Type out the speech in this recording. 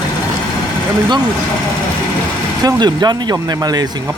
มันเป็นเครื่องดื่มยอดนิยมในมาเลสิงค